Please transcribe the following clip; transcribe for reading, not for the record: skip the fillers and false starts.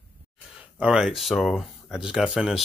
All right, so I just got finished.